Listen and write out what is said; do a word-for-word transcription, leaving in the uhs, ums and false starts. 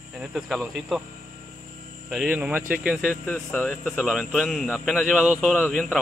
En este escaloncito. Pero miren, nomás chéquense, este, este se lo aventó en, apenas lleva dos horas bien trabajado.